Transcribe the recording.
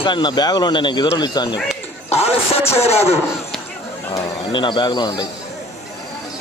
కానీ నా బ్యాగులో ఉండే, నేను గిదరులు ఇచ్చా అని చెప్పి. ఆలస్యం చేయరాదు. అన్నీ నా బ్యాగులో ఉన్నాయి.